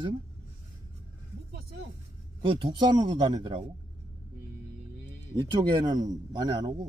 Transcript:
못 봤어요. 그 독산으로 다니더라고. 이쪽에는 많이 안 오고.